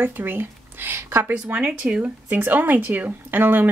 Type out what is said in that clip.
Or 3. Copper's 1 or 2, zinc's only 2, and aluminum.